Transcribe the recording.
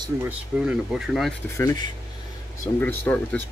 With a spoon and a butcher knife to finish. So I'm going to start with this.